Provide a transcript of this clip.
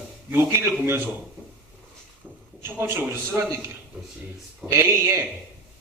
여기를 보면서 첫 번째로 먼저 쓰란 얘기야. 역시 A에.